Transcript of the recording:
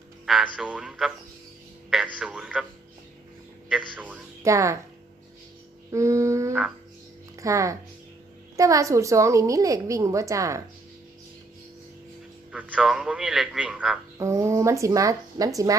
50 กับ 80 กับ 70 จ้า ครับ ค่ะ แต่ว่าสูตรสองนี่มีเลขวิ่งบ่จ้า สูตรสองบ่มีเลขวิ่งครับ อ๋อ มันสิมา